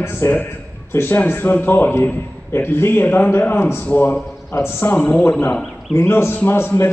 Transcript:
Sätt förtjänstfullt tagit ett ledande ansvar att samordna MINUSMAs.